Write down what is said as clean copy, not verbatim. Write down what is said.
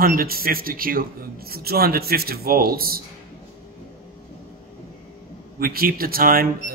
250 volts. We keep the time.